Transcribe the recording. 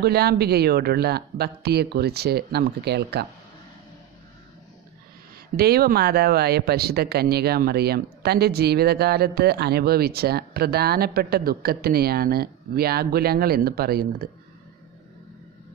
വ്യാകുലാംബികയോടുള്ള ഭക്തിയെക്കുറിച്ച് നമുക്ക് കേൾക്കാം. ദൈവമാതാവായ പരിശുദ്ധ കന്യകാമറിയം തന്റെ ജീവിതകാലത്ത് അനുഭവിച്ച പ്രധാനപ്പെട്ട ദുഃഖത്തിനെയാണ് വ്യാകുലങ്ങൾ എന്ന് പറയുന്നത്.